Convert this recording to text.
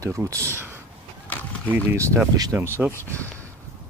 The roots really establish themselves.